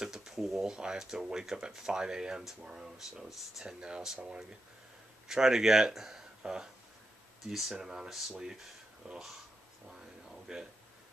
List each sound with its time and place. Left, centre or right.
0.0 s a sound: centre
0.7 s speech: centre
10.5 s speech: centre